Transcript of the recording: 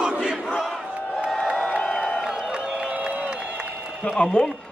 ОМОН.